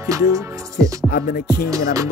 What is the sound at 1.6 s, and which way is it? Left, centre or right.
Music, right.